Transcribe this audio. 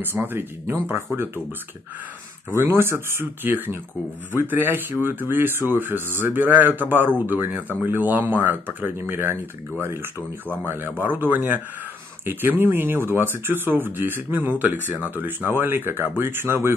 Смотрите, днем проходят обыски, выносят всю технику, вытряхивают весь офис, забирают оборудование там или ломают, по крайней мере, они так говорили, что у них ломали оборудование. И тем не менее, в 20 часов 10 минут Алексей Анатольевич Навальный, как обычно,